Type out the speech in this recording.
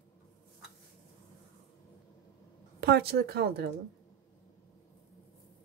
Parçaları kaldıralım.